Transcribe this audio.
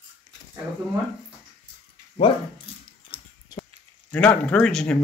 I go more? What? You're not encouraging him.